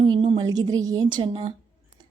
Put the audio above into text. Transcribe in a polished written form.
ಇನ್ನೂ ಮಲಗಿದ್ರೆ ಏನು ಚೆನ್ನ.